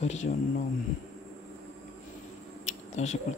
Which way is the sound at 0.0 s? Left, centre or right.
Left.